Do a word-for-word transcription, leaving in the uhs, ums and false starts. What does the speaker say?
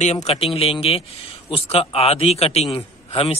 हम कटिंग लेंगे, उसका आधी कटिंग हम।